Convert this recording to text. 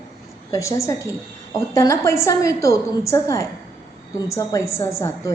कशासाठी? अहो, त्यांना पैसा मिळतो, तुमचं काय? तुमचा पैसा जातोय.